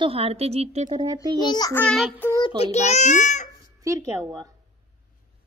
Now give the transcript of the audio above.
तो हारते जीतते तो रहते ही है स्कूल में, कोई बात नहीं। फिर क्या हुआ?